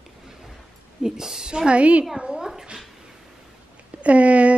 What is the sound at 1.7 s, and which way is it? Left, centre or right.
Speech, right.